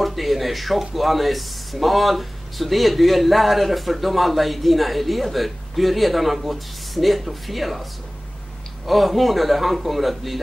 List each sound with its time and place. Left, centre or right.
0.0 s speech: centre
8.8 s speech: centre